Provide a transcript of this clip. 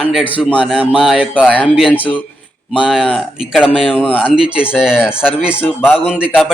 Standards, మా యొక్క ambience, మా ఇక్కడ మేము అందించే సర్వీసు బాగుంది కాబట్టి.